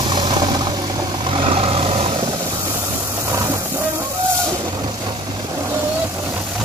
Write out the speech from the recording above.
(no speech)